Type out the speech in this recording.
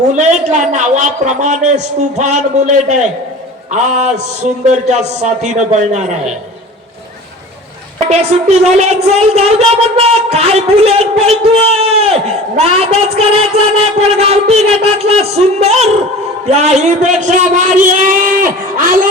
बुलेटला नावाप्रमाणे तुफान बुलेट आहे. आज सुंदरच्या साथीनं पळणार आहे. सुट्टी झाली, चल जाऊ द्या म्हणलं. काय बुलेट पळतोय, नादच करायचा नाही. पण गावठी गटातला सुंदर त्याही पेक्षा भारी आहे. आला.